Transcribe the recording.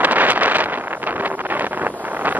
(no speech)